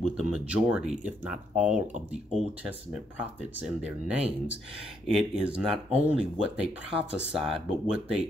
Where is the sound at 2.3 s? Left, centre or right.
Centre.